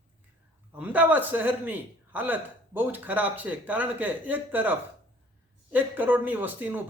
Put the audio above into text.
અમદાવાદ શહેરની હાલત બહુ જ ખરાબ છે, કારણ કે એક તરફ 1 કરોડની વસ્તીનું.